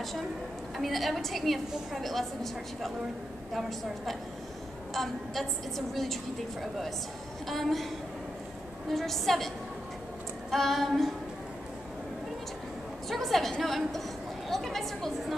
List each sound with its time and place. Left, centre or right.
0.7 s a woman's voice: centre
7.4 s a woman's voice: centre
8.9 s a woman's voice: centre
10.5 s a woman's voice: centre
13.1 s a woman's voice: centre